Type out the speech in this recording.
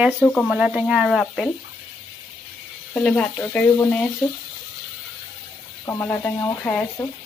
আছোঁ কমলা টেঙা আৰু আপেল। এইফালে ভাত তৰকাৰীও বনাই আছোঁ, কমলা টেঙাও খাই আছোঁ।